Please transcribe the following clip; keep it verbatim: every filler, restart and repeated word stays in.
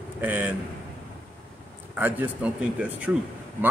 And I just don't think that's true. My